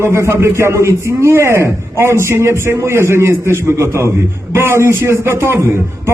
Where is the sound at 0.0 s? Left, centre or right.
Right.